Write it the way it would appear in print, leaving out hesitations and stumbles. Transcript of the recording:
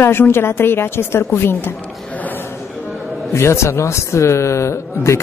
A ajunge la trăirea acestor cuvinte? Viața noastră de